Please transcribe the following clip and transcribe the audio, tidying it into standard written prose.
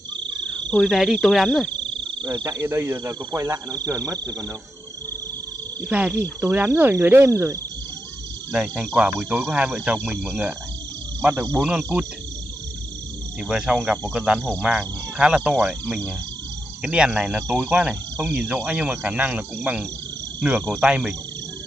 Thôi về đi, tối lắm rồi. Về chạy ở đây rồi là có quay lại nó trườn mất rồi còn đâu. Về đi, tối lắm rồi, nửa đêm rồi. Đây, thành quả buổi tối của hai vợ chồng mình mọi người ạ. Bắt được 4 con cút. Thì vừa xong gặp một con rắn hổ mang khá là to đấy. Mình cái đèn này nó tối quá này, không nhìn rõ, nhưng mà khả năng là cũng bằng nửa cổ tay mình.